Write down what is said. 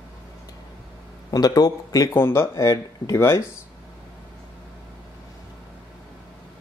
On the top, click on the add device.